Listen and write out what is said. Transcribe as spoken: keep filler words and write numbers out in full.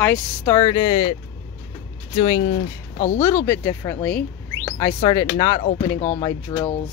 I started doing a little bit differently. I started not opening all my drills.